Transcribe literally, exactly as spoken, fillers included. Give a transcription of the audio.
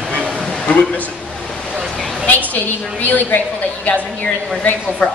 We, we wouldn't miss it. Thanks, J D. We're really grateful that you guys are here, and we're grateful for